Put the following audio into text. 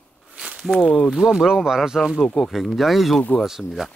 뭐 누가 뭐라고 말할 사람도 없고 굉장히 좋을 것 같습니다.